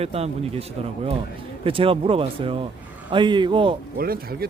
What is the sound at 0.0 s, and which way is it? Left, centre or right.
Speech, right.